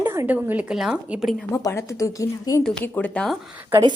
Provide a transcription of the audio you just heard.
கண்டவங்களுக்கெல்லாம் இப்படி நம்ம பணத்தை தூக்கி நகையும் தூக்கி கொடுத்தா கடைசி.